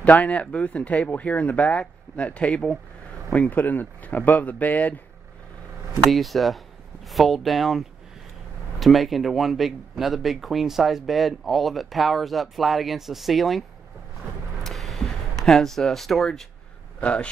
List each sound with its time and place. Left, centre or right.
0.0 s speech: left
6.0 s speech: centre
14.6 s a sound: centre
15.4 s speech: centre
17.0 s a man's voice: centre